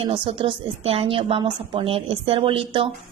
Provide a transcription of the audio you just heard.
Nosotros este año vamos a poner este arbolito.